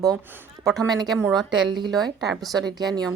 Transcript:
প্ৰথমে এনেকৈ মূৰত তেল দি লয়, তাৰপিছত এতিয়া নিয়ম।